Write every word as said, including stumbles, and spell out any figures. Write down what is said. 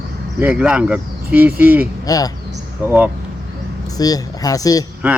เลขล่างกับสี่สี่ อ่า ก็ออก สี่ห้าสี่ ห้า